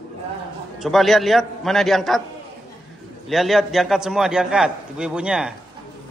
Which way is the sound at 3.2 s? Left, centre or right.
Centre.